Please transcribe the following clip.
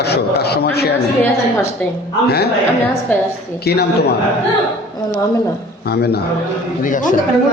আসো, customer share নেই। আজকে আসছি ফার্স্ট টাইম। হ্যাঁ? আমি আজকে আসছি। কি নাম তোমার? আমার নাম আমেনা। আমেনা, এদিকে আসো।